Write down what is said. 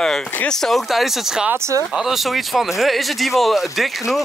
Gisteren ook tijdens het schaatsen hadden we zoiets van, huh, is het hier wel dik genoeg?